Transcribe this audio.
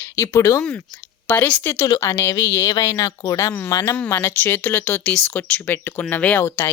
ఇప్పుడు పరిస్థితులు అనేవి ఏవైనా కూడా మనం మన చేతులతో తీసుకొచ్చి పెట్టుకున్నవే అవుతాయి.